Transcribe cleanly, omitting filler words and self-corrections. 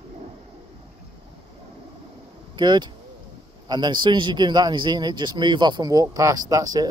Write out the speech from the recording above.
Good. And then as soon as you give him that and he's eating it, just move off and walk past. That's it.